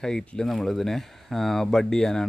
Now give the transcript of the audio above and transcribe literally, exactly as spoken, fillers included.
ഹൈറ്റിൽ നമ്മളിതിനെ ബഡ് ചെയ്യാനാണ്.